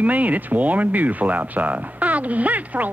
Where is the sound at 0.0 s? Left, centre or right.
Right.